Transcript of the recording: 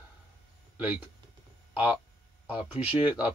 Like, I appreciate that.